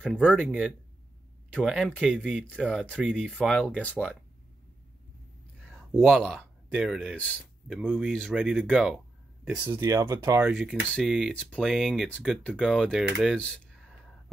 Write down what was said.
Converting it to an MKV3D file, guess what? Voila, there it is. The movie's ready to go. This is the avatar, as you can see. It's playing, it's good to go. There it is.